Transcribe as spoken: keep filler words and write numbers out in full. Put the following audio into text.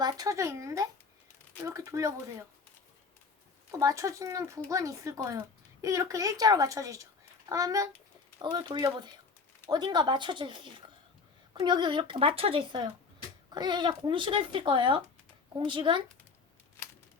맞춰져 있는데 이렇게 돌려보세요. 또 맞춰지는 부분이 있을 거예요. 여기 이렇게 일자로 맞춰지죠. 그러면 여기를 돌려보세요. 어딘가 맞춰져 있을 거예요. 그럼 여기 이렇게 맞춰져 있어요. 그럼 이제 공식을 쓸 거예요. 공식은.